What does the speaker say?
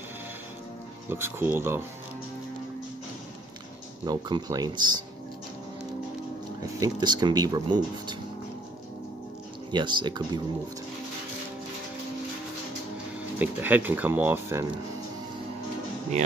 Looks cool though. No complaints. I think this can be removed. Yes, it could be removed. I think the head can come off and yeah.